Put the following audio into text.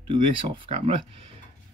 Do this off camera.